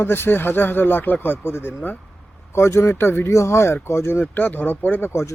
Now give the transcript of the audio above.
বাংলাদেশে হাজার হাজার লাখ লাখ হয় প্রতিদিন না? কয়জনেরটা ভিডিও হয় আর কয়জনেরটা ধরা পড়ে বা কয়জন।